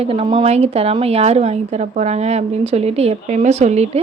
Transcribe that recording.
நம்ம வாங்கி தராமல் யார் வாங்கி தர போகிறாங்க அப்படின்னு சொல்லிட்டு எப்பயுமே சொல்லிட்டு.